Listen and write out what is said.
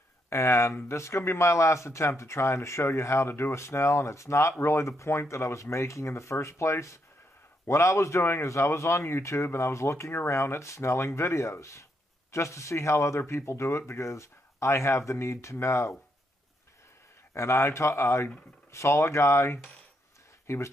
And this is going to be my last attempt at trying to show you how to do a snell, and it's not really the point that I was making in the first place. What I was doing is I was on YouTube and I was looking around at Snelling videos just to see how other people do it, because I have the need to know. And I saw a guy, he was